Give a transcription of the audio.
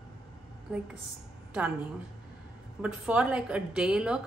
Like stunning. But for like a day look,